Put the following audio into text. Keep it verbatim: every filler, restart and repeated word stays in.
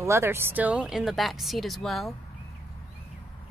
Leather still in the back seat as well.